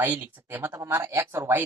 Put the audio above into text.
y लिख सकते हैं, मतलब हमारा x और y।